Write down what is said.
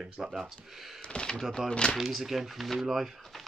Things like that. Would I buy one of these again from Newlife?